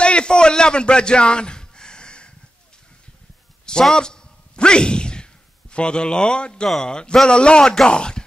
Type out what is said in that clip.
84:11, Brother John. Psalms, read. For the Lord God. For the Lord God.